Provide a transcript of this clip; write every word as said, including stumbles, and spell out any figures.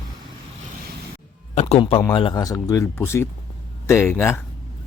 At kung pangmalakas ang grilled pusit, tenga.